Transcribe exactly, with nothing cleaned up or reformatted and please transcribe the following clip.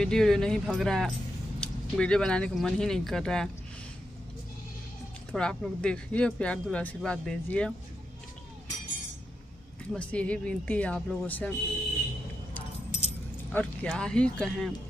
Video नहीं भग रहा है, वीडियो बनाने का मन ही नहीं कर रहा है। थोड़ा आप लोग देखिए, प्यार दुलार आशीर्वाद दीजिए, बस यही विनती है आप लोगों से, और क्या ही कहें।